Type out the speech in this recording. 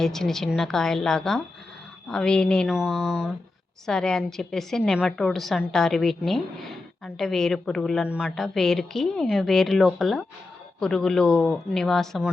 చిన్న చిన్న కాయల్లాగా. అవి నేను సరే అని చెప్పేసి నెమటోడ్స్ అంటారు వీటిని, అంటే వేరు పురుగులు అనమాట. వేరు లోపల పురుగులు నివాసం.